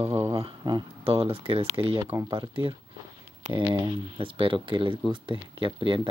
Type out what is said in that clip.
Todos los que les quería compartir. Espero que les guste, que aprendan.